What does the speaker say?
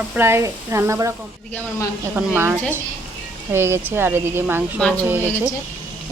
প্রায় রান্না বাড়া কম। এদিকে আমার মাংস এখন মাছ হয়ে গেছে, আর এদিকে মাংস হয়ে গেছে।